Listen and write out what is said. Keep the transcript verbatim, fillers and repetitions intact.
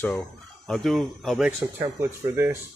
So I'll do, I'll make some templates for this.